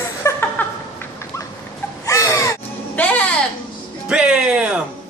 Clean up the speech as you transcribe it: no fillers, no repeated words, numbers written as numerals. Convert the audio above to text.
Bam! Bam!